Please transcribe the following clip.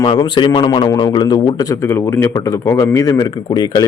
செரிமானமான உணவுகள் வந்து ஊட்டச்சத்துக்கள் உறிஞ்சப்பட்டது போக மீதம் இருக்கக்கூடிய கழிவு.